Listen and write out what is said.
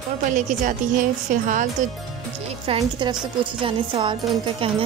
पर लेके जाती है। फ़िलहाल तो एक फ्रेंड की तरफ से पूछे जाने सवाल पर उनका कहना।